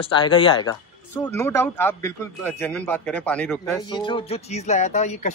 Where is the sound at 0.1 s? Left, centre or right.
Centre.